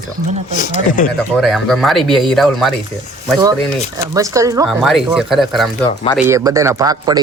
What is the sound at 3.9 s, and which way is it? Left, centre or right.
A man's voice, centre.